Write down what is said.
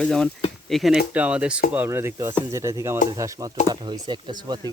যেমন এখানে একটা আমাদের সোফা আপনারা দেখতে পাচ্ছেন, যেটা থেকে আমাদের ঘাস মাত্র কাটা হয়েছে। একটা সোফা থেকে।